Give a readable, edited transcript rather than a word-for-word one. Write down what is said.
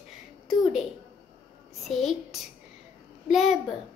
today, said Blabber.